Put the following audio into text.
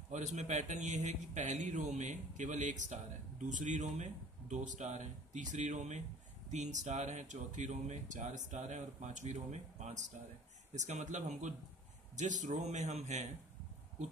और इसमें पैटर्न ये है कि पहली रो में केवल एक स्टार है, दूसरी रो में दो स्टार हैं, तीसरी रो में तीन स्टार हैं, चौथी रो में चार स्टार हैं और पांचवी रो में पांच स्टार हैं। इसका मतलब हमको जिस रो में हम हैं।